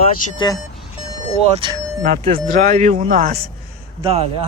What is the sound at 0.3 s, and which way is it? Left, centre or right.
Speech, centre.